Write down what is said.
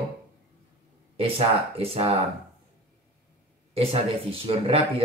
Esa decisión rápida.